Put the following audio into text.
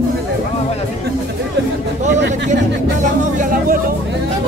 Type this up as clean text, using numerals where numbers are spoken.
Todos le quieren quitar la novia al abuelo.